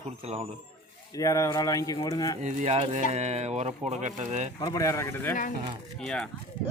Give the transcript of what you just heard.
கொடுத்துடலாம் விடு. இது யாராவது ஒரு ஆள் வாங்கிக்கோங்க, விடுங்க. இது யார் உரப்போட கட்டது? புறப்பட யாரா கேட்டது? ஐயா.